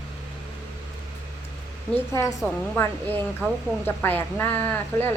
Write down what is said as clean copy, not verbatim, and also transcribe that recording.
นี่แค่2 วันเองเขาคงจะแปลกหน้าเขาเรียก